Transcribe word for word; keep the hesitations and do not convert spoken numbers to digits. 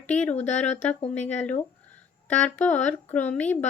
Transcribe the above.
পার্টির উদারতা কমে গেল। তারপর ক্রমে।